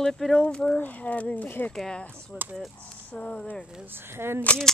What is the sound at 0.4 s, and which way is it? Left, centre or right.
Speech, left.